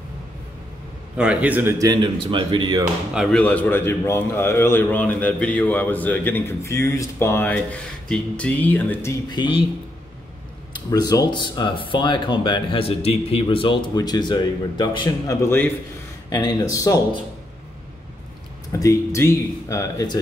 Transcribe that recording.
All right, here's an addendum to my video. I realized what I did wrong. Earlier on in that video, I was getting confused by the D and the DP results. Fire combat has a DP result, which is a reduction, I believe. And in assault, the D, it's a